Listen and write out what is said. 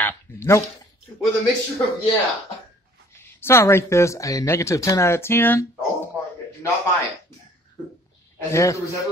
Nope. With a mixture of yeah. So I rate this a negative 10 out of 10. Oh my god. Do not buy it. As if there was ever.